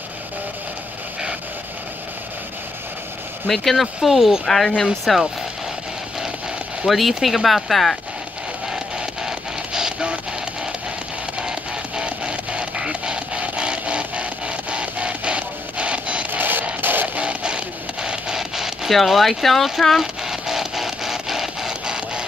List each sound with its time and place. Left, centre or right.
3.4 s speech: centre
3.8 s speech: centre
4.5 s speech: centre
6.9 s speech: centre
9.8 s printer: centre
12.0 s printer: right
16.3 s a sound: right
16.8 s music: right
17.2 s a sound: centre